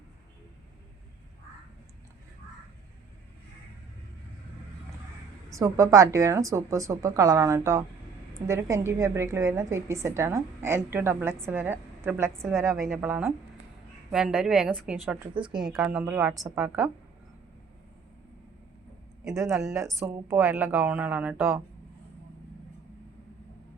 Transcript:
Super party വെയറാണ്. Super super കളറാണ് കേട്ടോ. ഇതൊരു ഫെൻറ്റി ഫാബ്രിക്കിൽ വരുന്ന 3 പീസ് സെറ്റാണ്. L to XXL വരെ, XXXL വരെ അവൈലബിൾ ആണ്. വേണ്ടവർ വേഗം സ്ക്രീൻഷോട്ട് എടുത്ത് സ്ക്രീനിൽ കാണുന്ന നമ്പർ വാട്സപ്പ് ആക്കാം. ഇത് നല്ല സൂപ്പറായിട്ടുള്ള ഗൗണുകളാണ് കേട്ടോ.